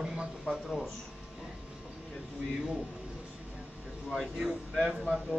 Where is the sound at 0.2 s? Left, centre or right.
Centre.